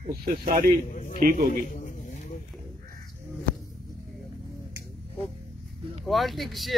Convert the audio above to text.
उससे सारी ठीक होगी। क्वालिटी किसी।